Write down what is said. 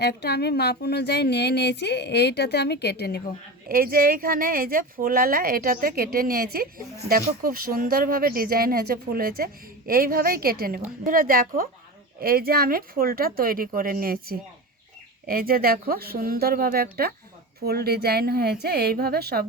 একটা আমি মাপ অনুযায়ী নিয়ে নিয়েছি, এইটাতে আমি কেটে নিব। এই যে এইখানে এই যে ফুলালা এটাতে কেটে নিয়েছি। দেখো খুব সুন্দরভাবে ডিজাইন হয়েছে, ফুল হয়েছে, এইভাবেই কেটে নেব। বন্ধুরা দেখো এই যে আমি ফুলটা তৈরি করে নিয়েছি। এই যে দেখো সুন্দরভাবে একটা ফুল ডিজাইন হয়েছে। এইভাবে সব।